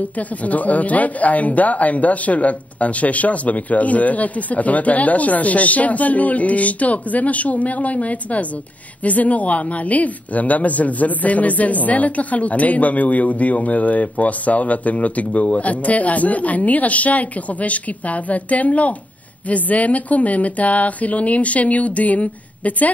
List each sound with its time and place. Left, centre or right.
0.4 s speech: left